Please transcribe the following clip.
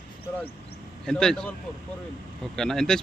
Swaraj. ఎంత? 44 4 wheel. ఓకేనా, ఎంత?